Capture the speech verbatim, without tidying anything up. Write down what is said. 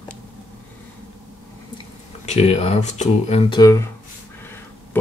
Okay, I have to enter.